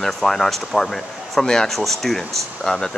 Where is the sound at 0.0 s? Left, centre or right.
Centre.